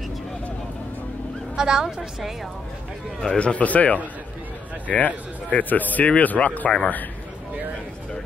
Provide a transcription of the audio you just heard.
Oh, that one's for sale. This one's for sale. Yeah, it's a serious rock climber.